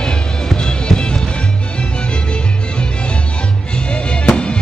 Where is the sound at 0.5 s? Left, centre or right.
Centre.